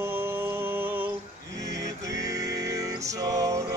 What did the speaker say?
І тиша.